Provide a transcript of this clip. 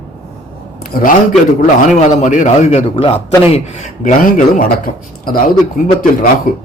ராகு கேதுக்குள்ள ஆணி மாதம் மாதிரியே ராகு கேதுக்குள்ள அத்தனை கிரகங்களும் அடக்கம். அதாவது கும்பத்தில் ராகு.